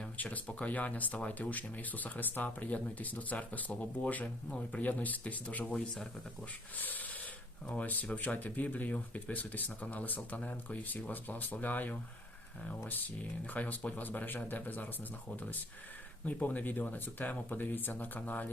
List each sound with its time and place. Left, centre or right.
0.2 s speech: left
5.7 s speech: centre
6.7 s snort: left
7.7 s speech: left
13.5 s speech: left
16.2 s speech: left